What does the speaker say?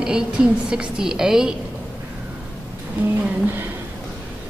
1868, and